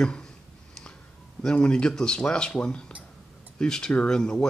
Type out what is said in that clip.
Then when you get this last one, these two are in the way.